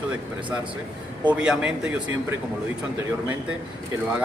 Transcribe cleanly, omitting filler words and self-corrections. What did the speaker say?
De expresarse. Obviamente yo siempre, como lo he dicho anteriormente, que lo haga.